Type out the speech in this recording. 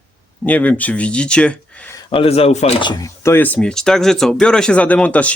Nie wiem, czy widzicie, ale zaufajcie mi, to jest miedź. Także co, biorę się za demontaż.